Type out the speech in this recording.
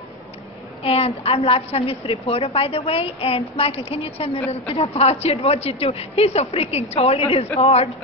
And I'm Lifetime News reporter, by the way. And Michael, can you tell me a little bit about you and what you do? He's so freaking tall, it is hard.